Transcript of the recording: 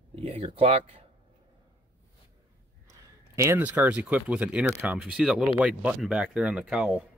The Jaeger clock. And this car is equipped with an intercom. If you see that little white button back there on the cowl,